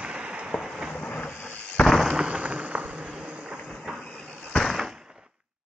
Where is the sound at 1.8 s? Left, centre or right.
Centre.